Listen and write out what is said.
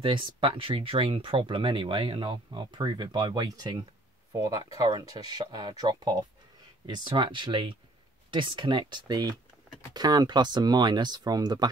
This battery drain problem anyway, and I'll prove it by waiting for that current to drop off, is to actually disconnect the CAN plus and minus from the back.